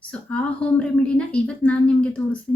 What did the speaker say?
So ಆ home ರೆಮಿಡಿನ ಇವತ್ತು ನಾನು ನಿಮಗೆ ತೋರಿಸ್ತೀನಿ.